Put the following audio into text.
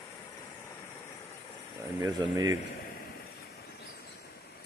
Aí, meus amigos.